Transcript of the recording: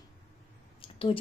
तो।